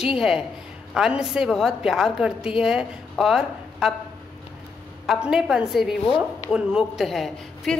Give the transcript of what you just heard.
है, अन्न से बहुत प्यार करती है और अपनेपन से भी वो उन्मुक्त है। फिर।